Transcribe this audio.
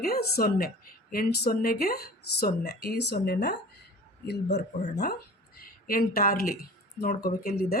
0, 8 ಸೊನ್ನೆಗೆ 0. ಈ ಸೊನ್ನೆನ ಇಲ್ಲಿ ಬರ್ಕೊಳ್ಳೋಣ. 8 ಆರ್ಲಿ ನೋಡ್ಕೋಬೇಕು ಎಲ್ಲಿದೆ.